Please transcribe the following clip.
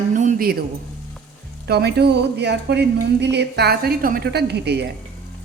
নুন দিয়ে দেবো। টমেটো দেওয়ার পরে নুন দিলে তাড়াতাড়ি টমেটোটা ঘেঁটে যায়।